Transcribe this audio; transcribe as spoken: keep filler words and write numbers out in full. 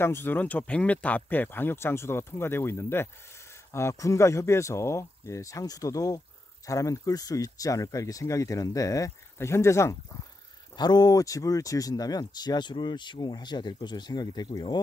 상수도는 저 백 미터 앞에 광역상수도가 통과되고 있는데, 아, 군과 협의해서 예, 상수도도 잘하면 끌 수 있지 않을까 이렇게 생각이 되는데, 현재상 바로 집을 지으신다면 지하수를 시공을 하셔야 될 것으로 생각이 되고요.